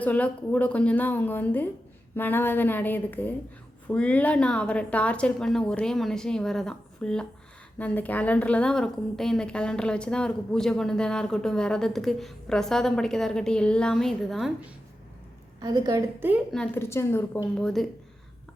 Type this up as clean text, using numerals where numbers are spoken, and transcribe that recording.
சொல்ல கூட கொஞ்சம் தான் அவங்க வந்து மனவேதனை அடையிறதுக்கு. ஃபுல்லாக நான் அவரை டார்ச்சர் பண்ண ஒரே மனுஷன் இவரை தான். ஃபுல்லாக நான் இந்த கேலண்டரில் தான் அவரை கும்பிட்டேன். இந்த கேலண்டரில் வச்சு தான் அவருக்கு பூஜை பண்ணுறதா இருக்கட்டும், விரதத்துக்கு பிரசாதம் படைக்கிறதா இருக்கட்டும், எல்லாமே இது தான். அதுக்கடுத்து நான் திருச்செந்தூர் போகும்போது.